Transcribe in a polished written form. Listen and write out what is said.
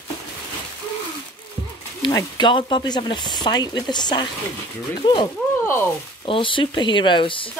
Oh my God, Bobby's having a fight with the sack. Cool. Whoa. All superheroes.